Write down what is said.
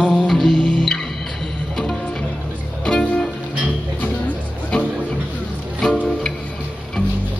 Alambic.